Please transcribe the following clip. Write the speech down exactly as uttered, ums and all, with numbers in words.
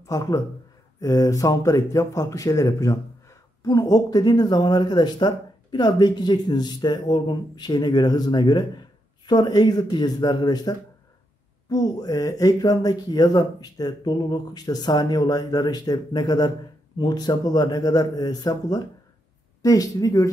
Farklı e, soundlar ekleyeceğim. Farklı şeyler yapacağım. Bunu ok dediğiniz zaman arkadaşlar, biraz bekleyeceksiniz işte orgun şeyine göre, hızına göre. Sonra exit diyeceksiniz arkadaşlar. Bu e, ekrandaki yazan işte doluluk, işte saniye olayları, işte ne kadar multisample var, ne kadar e, sample var, değiştiğini göreceksiniz.